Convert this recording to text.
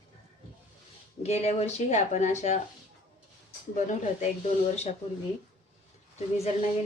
गेल्या वर्षीही आपण अशा बनवल्या होत्या 1-2 वर्षापूर्वी. तुम्ही जर नवीन